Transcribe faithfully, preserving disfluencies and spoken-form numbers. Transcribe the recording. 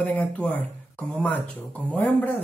Poden actuar como macho ou como hembra.